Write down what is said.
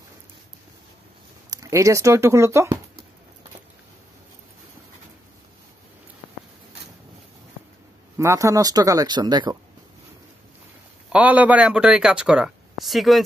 এই ড্রেসটাও একটু খুলো তো। মাথা নষ্ট কালেকশন দেখো, all over embroidery কাজ করা, সিকোয়েন্স।